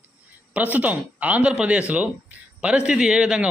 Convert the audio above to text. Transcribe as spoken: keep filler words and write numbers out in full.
ప్రస్తుతం ఆంధ్రప్రదేశ్లో పరిస్థితి ఏ విధంగా?